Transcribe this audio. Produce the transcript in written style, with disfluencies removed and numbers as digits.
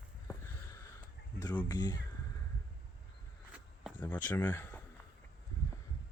Drugi. Zobaczymy.